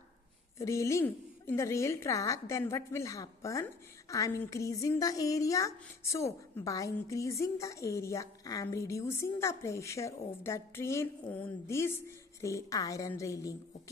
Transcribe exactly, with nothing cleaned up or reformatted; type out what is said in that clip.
railing, in the rail track, then what will happen? I am increasing the area. So by increasing the area, I am reducing the pressure of the train on this rail, iron railing. Okay.